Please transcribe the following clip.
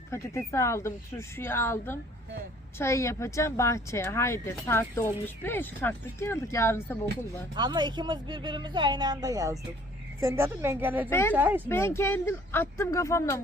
Patatesi aldım, turşuyu aldım. Evet. Çayı yapacağım bahçeye. Haydi saat de olmuş 5. Kalktık geldik. Yarın sabah okul var. Ama ikimiz birbirimize aynı anda yazdık. Sen dedin ben geleceğim çay içmeye. Ben kendim attım kafamdan.